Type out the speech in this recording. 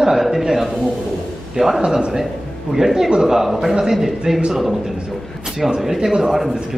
ならやってみたいなと思うことってあるはずなんですよね。僕やりたいことが分かりませんって全員嘘だと思ってるんですよ。違うんですよ。やりたいことがあるんですけ